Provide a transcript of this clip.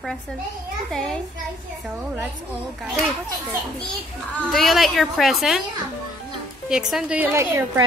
Present today. So let's all guys watch this. Do you like your present? Yexan, do you like your present?